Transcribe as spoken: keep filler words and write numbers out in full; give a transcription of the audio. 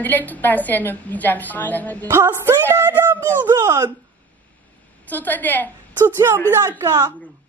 Dilek tut, ben seni öpeceğim şimdi. Aynen hadi. Pastayı nereden buldun? Tut hadi. Tutuyorum, bir dakika.